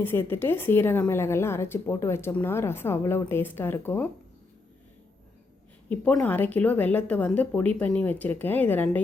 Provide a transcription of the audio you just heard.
சேர்த்துட்டு சீரகம் மிளகெல்லாம் அரைச்சி போட்டு வச்சோம்னா ரசம் அவ்வளோ டேஸ்ட்டாக இருக்கும். இப்போது நான் 1/2 கிலோ வெல்லத்தை வந்து பொடி பண்ணி வச்சுருக்கேன். இதை ரெண்டையும்.